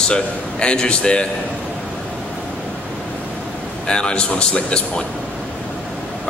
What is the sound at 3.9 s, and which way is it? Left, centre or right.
Speech, centre.